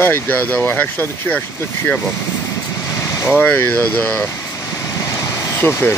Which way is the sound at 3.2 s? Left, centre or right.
Left.